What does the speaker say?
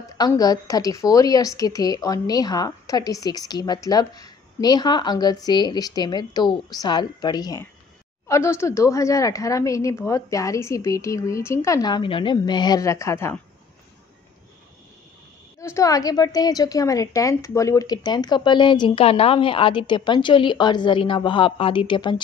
Angad 34 years के थे और नेहा 36 की, मतलब नेहा अंगद से रिश्ते में 2 साल बड़ी हैं। और दोस्तों 2018 में इन्हें बहुत प्यारी सी बेटी हुई जिनका नाम इन्होंने मेहर रखा था। दोस्तों आगे बढ़ते हैं जो कि हमारे 10th Bollywood के 10th couple हैं जिनका नाम है आदित्य पंचोली और जरीना वहाब। आदित्य।